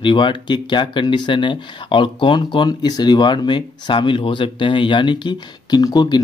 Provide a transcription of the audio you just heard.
reward के क्या condition है और कौन कौन इस रिवार्ड में शामिल हो सकते हैं, यानी कि किनको